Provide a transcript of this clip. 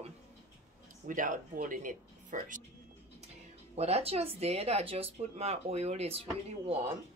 Without boiling it first. What I just did, I just put my oil, it's really warm.